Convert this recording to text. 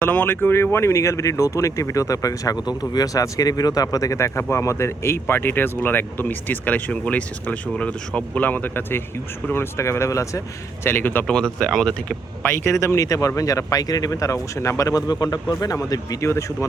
আসসালামু আলাইকুম এভরিওয়ান, ইউনিক্যাল বিডির নতুন একটি ভিডিওতে আপনাকে স্বাগতম। তো ভিউয়ার্স, আজকের এই ভিডিওতে আপনাদেরকে দেখাবো আমাদের এই পার্টি ড্রেসগুলোর একদম স্টিচ কালেকশনগুলো। স্টিচ কালেকশনগুলো কিন্তু সবগুলো আমাদের কাছে হিউজ পরিমাণে স্টক অ্যাভেলেবেল আছে। চাইলে কিন্তু আপনি আমাদের থেকে পাইকারি দামে নিতে পারবেন। যারা পাইকারি নেবেন তারা অবশ্যই নাম্বারের মাধ্যমে কন্ট্যাক্ট করবেন। আমাদের ভিডিওতে শুধুমাত্র।